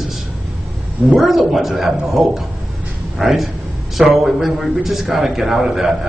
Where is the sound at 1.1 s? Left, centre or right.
Centre.